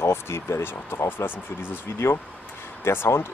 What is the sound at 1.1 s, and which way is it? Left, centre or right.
Speech, left.